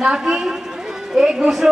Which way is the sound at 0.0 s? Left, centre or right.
Centre.